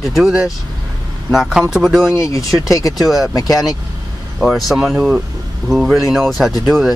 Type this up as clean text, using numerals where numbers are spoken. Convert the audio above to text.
To do this, not comfortable doing it, you should take it to a mechanic or someone who really knows how to do this.